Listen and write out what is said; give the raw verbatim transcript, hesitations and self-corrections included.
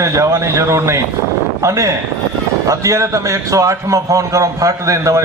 જવાની જરૂર નહીં. અને અત્યારે તમે એકસો આઠમાં ફોન કરો, ફટ દઈને તમારી.